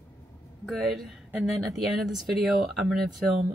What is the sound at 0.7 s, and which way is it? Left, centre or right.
A woman's voice, centre.